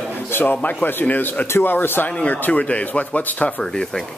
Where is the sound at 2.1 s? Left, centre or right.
Left.